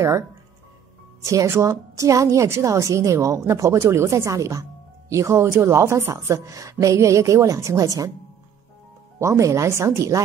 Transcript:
人。秦燕说：“既然你也知道协议内容，那婆婆就留在家里吧，以后就劳烦嫂子，每月也给我2000块钱。”王美兰想抵赖。